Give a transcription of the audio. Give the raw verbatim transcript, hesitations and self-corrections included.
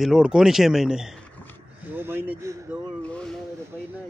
लोड़ कोनी छे महीने। दो महीने जी दो लोड़ ना पई ना।